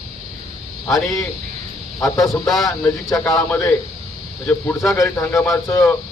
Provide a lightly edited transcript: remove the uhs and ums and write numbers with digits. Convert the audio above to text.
आणि आता सुद्धा नजीकच्या काळामध्ये म्हणजे पुढचा गळीत हंगामाचं.